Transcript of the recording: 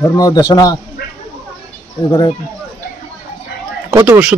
ধর্ম দেশনা এই করে। কত বছর?